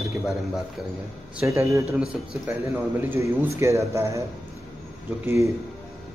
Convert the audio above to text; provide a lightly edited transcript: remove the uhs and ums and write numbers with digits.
के बारे में बात करेंगे। स्ट्रेट एलिवेटर में सबसे पहले नॉर्मली जो यूज़ किया जाता है, जो कि